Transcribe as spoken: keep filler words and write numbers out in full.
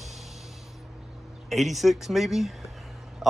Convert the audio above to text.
eighty-six maybe?